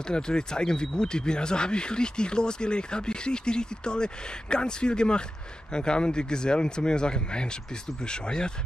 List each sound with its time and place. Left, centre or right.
0.1 s speech: left